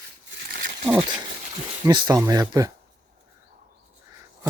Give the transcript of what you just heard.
От містами якби.